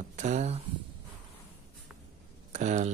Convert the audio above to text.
Kota.